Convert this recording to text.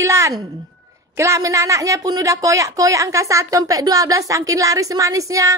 Kelamin anaknya pun udah koyak-koyak angka 1 sampai 12 saking laris manisnya.